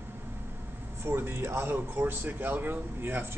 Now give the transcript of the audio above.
For the Aho-Corasick algorithm, you have to